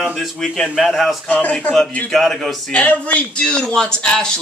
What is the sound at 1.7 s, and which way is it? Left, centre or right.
Speech, centre.